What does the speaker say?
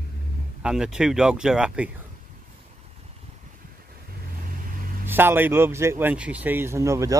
And the two dogs are happy. Sally loves it when she sees another dog.